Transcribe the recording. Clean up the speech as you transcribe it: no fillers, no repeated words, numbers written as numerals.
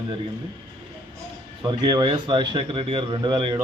జరిగింది. స్వర్గీయ వైఎస్ రాజశేఖర రెడ్డి గారు 2007